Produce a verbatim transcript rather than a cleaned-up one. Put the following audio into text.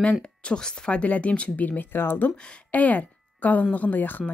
Mən çox istifadə elədiyim üçün bir metr aldım. Əgər qalınlığını da yaxından